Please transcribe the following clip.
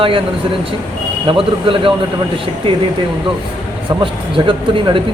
అనుసరించి నవదుర్గలుగా ఉన్నటువంటి శక్తి ఏదైతే ఉందో సమస్త జగత్తుని నడిపి.